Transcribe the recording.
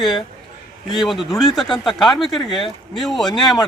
ಈ ಒಂದು ದುಡಿತಕ್ಕಂಥ ಕಾರ್ಮಿಕರಿಗೆ ನೀವು ಅನ್ಯಾಯ ಮಾಡ್ತಾ.